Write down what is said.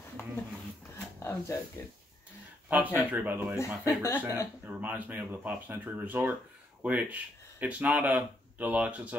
Mm-hmm. I'm joking. Pop Century, by the way, is my favorite scent. It reminds me of the Pop Century Resort, which it's not a deluxe. It's